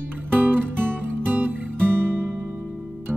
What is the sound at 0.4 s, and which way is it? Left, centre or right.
Music, right.